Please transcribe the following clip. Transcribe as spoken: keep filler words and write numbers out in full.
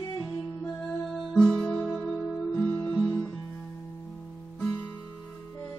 影吗？